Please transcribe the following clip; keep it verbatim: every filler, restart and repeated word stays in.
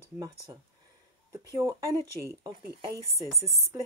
matter. The pure energy of the aces is split.